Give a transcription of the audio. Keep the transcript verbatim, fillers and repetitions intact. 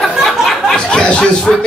It's Cassius for me.